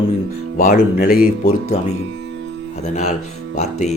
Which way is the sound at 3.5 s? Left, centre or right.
Left.